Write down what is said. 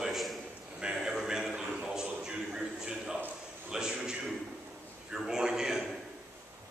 Salvation. Every man that believeth also, the Jew, the Greek, the Gentile. Unless you're a Jew, if you're born again,